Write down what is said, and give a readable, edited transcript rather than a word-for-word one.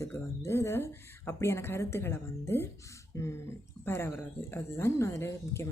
வந்து இதை அப்படியான கருத்துக்களை வந்து பரவுறது, அதுதான் அதில் முக்கியமான.